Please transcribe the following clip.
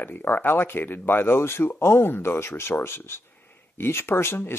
Are allocated by those who own those resources. Each person is